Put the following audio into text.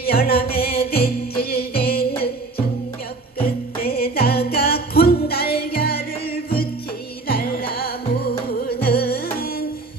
연암에 대찔대는 충격 끝에다가 곤달걀을 붙이달라 무는.